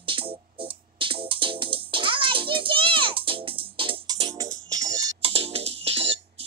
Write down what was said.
I like to dance.